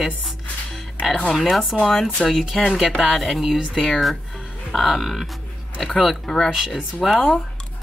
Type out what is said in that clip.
At Home Nail Salon, so you can get that and use their acrylic brush as well.